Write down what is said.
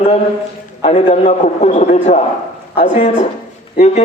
आणि त्यांना खूप खूप शुभेच्छा. अशीच एक.